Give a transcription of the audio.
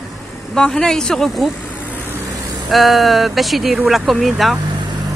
Bon، هنا ils se regroupent باش يديروا la comida.